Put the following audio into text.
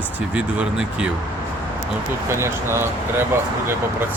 Від Варників. Ну тут, звісно, треба буде попрацювати.